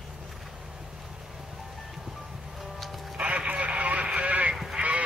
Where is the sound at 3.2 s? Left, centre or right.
Right.